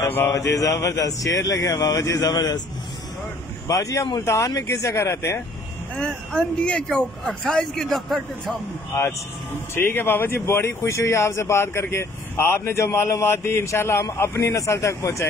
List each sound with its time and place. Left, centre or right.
0.3 s speech: left
3.6 s speech: left
5.9 s speech: centre
8.9 s speech: left
9.8 s speech: left